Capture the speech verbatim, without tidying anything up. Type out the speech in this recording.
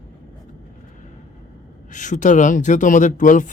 সুতরাং যেহেতু আমাদের টুয়েলভ।